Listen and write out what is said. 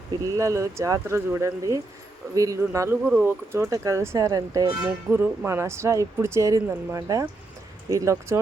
పిల్లలు జాతర చూడండి. వీళ్ళు నలుగురు ఒక చోట కలిశారంటే ముగ్గురు, మా నస్రా ఇప్పుడు చేరిందనమాట. వీళ్ళు ఒక చోట.